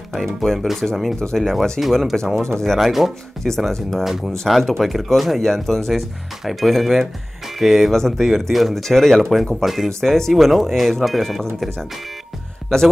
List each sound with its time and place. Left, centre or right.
0.1 s speech: centre
3.4 s speech: centre
4.0 s speech: centre